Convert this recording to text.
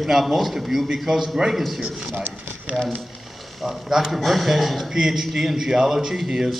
If not most of you, because Greg is here tonight. And Dr. Brick has his PhD in geology. He is